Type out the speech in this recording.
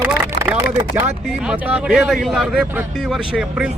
ಯಾವುದೇ ಜಾತಿ ಮತ ಭೇದ ಇಲ್ಲಾರದೆ ಪ್ರತಿ ವರ್ಷ ಏಪ್ರಿಲ್.